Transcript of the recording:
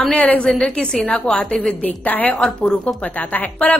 सामने अलेक्जेंडर की सेना को आते हुए देखता है और पुरु को बताता है। पर अब